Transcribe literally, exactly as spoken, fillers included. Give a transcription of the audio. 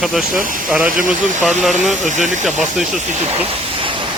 Arkadaşlar, aracımızın farlarını özellikle basınçlı su tuttuk.